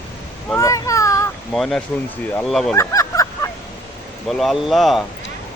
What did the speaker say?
বলো ময়না শুনছি, আল্লাহ বলো, বলো আল্লাহ।